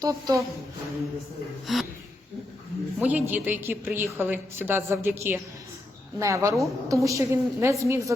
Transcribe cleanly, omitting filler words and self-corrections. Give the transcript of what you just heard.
Тобто мої діти, які приїхали сюди завдяки Невару, тому що він не зміг.